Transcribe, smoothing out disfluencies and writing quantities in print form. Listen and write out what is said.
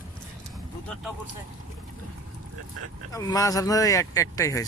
মাছ আপনার একটাই হয়েছে।